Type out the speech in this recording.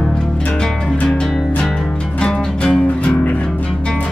Right here.